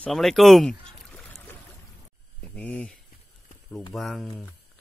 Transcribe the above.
Assalamualaikum. Ini lubang.